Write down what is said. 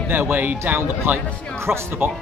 Their way down the pipe, across the box.